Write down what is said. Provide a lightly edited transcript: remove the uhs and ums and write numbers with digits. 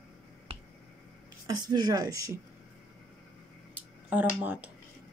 Освежающий аромат.